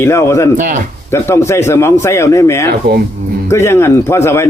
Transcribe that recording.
แล้วว่าซั่น ก็ต้องใส่สมองใส่เอาแน่แหม ครับผม ก็ยังอันพอสบาย